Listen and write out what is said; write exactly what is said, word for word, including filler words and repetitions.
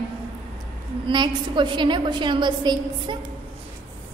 Next question है question number six.